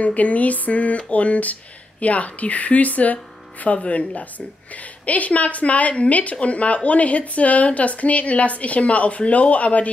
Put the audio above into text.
Genießen und ja, die Füße verwöhnen lassen. Ich mag's mal mit und mal ohne Hitze. Das Kneten lasse ich immer auf Low, aber die